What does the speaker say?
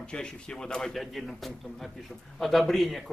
Чаще всего, давайте отдельным пунктом напишем, одобрение.